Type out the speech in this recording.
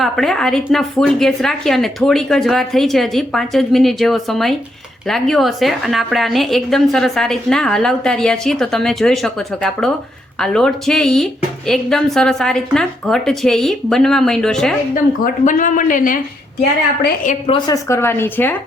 આપણે આ રીતના ફૂલ ગેસ રાખી અને થોડીક જ વાર થઈ છે, હજી 5 જ મિનિટ જેવો સમય લાગ્યો હશે અને આપણે આને એકદમ સરસ આ રીતના હલાવતા રહ્યા છીએ. તો તમે જોઈ શકો છો કે આપણો આ લોટ છે એ એકદમ સરસ આ રીતના ઘટ છે એ બનવા માંડ્યો છે. એકદમ ઘટ બનવા માંડે ને ત્યારે આપણે એક પ્રોસેસ કરવાની છે.